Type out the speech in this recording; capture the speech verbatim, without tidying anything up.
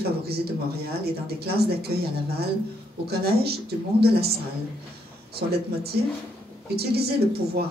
Défavorisées de Montréal et dans des classes d'accueil à Laval, au Collège du Mont-de-la-Salle. Son leitmotiv? Utiliser le pouvoir.